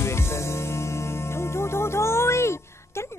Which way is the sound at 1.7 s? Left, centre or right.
Left.